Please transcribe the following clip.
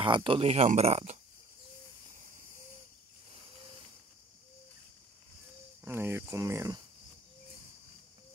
Todo enjambrado. Aí, comendo.